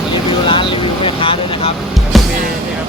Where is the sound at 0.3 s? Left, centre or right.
Centre.